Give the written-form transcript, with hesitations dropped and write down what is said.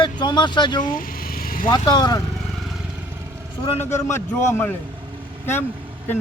ચોમાસા જેવું વાતાવરણ સુરેન્દ્રનગરમાં જ જોવા મળે, કેમ કે.